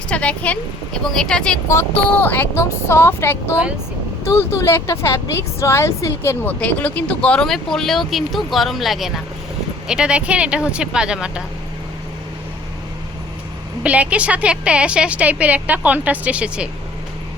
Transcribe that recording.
দেখেন, এবং এটা যে কত একদম সফট, একদম তুলতুলে একটা ফ্যাব্রিক্স রয়্যাল সিল্কের মধ্যে। এগুলো কিন্তু গরমে পরলেও কিন্তু গরম লাগে না। এটা দেখেন, এটা হচ্ছে পাজামাটা, ব্ল্যাকের সাথে একটা অ্যাশ অ্যাশ টাইপের একটা কন্ট্রাস্ট এসেছে।